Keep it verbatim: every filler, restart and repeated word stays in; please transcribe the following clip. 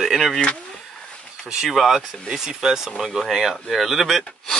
The interview for She Rocks and Desi Fest. I'm gonna go hang out there a little bit.